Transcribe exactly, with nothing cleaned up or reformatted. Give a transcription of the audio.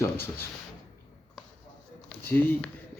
Chance আছে। যেই।